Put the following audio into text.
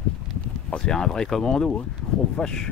Oh, c'est un vrai commando, hein. Oh vache.